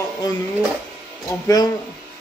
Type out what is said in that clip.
On ouvre, on ferme.